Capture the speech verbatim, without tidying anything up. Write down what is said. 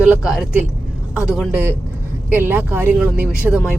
എന്നുള്ള കാര്യത്തിൽ. അതുകൊണ്ട് എല്ലാ കാര്യങ്ങളും നീ വിശദമായി.